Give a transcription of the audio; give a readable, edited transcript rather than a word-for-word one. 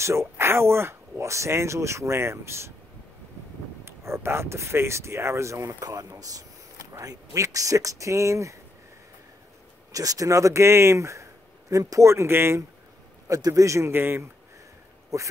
So our Los Angeles Rams are about to face the Arizona Cardinals, right? Week 16, just another game, an important game, a division game. We're